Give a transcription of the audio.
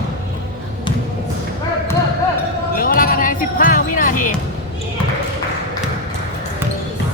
เหลือเวลาการแทง15 วินาที